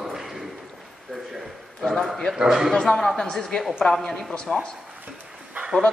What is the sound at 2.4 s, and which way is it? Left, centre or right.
Speech, centre.